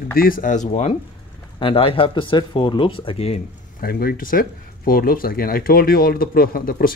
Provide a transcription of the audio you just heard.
This as 1, and I have to set 4 loops again. I'm going to set 4 loops again. I told you all the procedure.